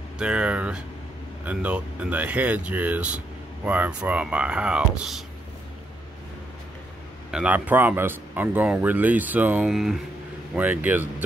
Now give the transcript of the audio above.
There in the hedges right in front of my house. And I promise I'm gonna release them when it gets